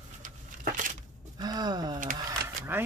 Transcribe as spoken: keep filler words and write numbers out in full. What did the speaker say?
Right.